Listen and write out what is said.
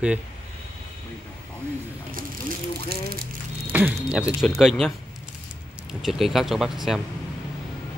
Em sẽ chuyển kênh nhé. Chuyển kênh khác cho các bác xem.